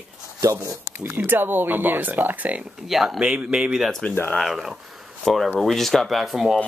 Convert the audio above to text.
Double Wii U. Double Wii U unboxing. Yeah. Maybe that's been done. I don't know. But whatever. We just got back from Walmart.